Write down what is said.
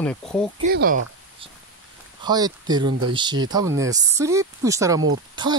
ね、苔が生えてるんだ、石。多分ね、スリップしたらもう